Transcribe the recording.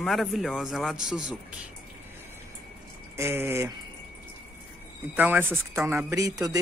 Maravilhosa, lá do Suzuki. Então, essas que estão na brita, eu